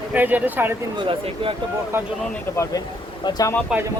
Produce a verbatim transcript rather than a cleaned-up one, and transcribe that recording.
এই যে এটা সাড়ে তিন গজ আছে, কেউ একটা বোরখার জন্য নিতে পারবেন বা জামা পায়জামা।